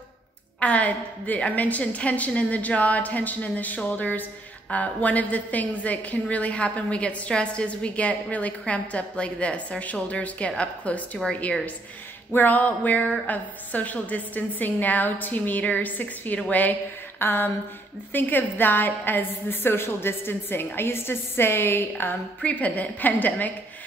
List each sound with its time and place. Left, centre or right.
0.6 s a woman's voice: left
12.3 s a woman's voice: left
17.2 s a sound: left
18.1 s a woman's voice: left
22.4 s a woman's voice: left